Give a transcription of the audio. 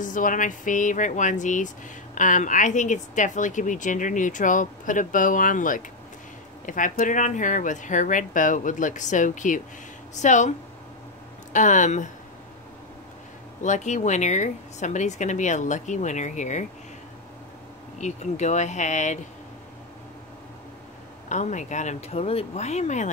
This is one of my favorite onesies. I think it's definitely could be gender neutral. Put a bow on, look. If I put it on her with her red bow, it would look so cute. So, lucky winner. Somebody's going to be a lucky winner here. You can go ahead. Oh my god, I'm totally, why am I